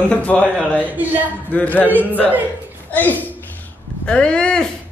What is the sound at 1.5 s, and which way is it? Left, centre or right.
Speech, left.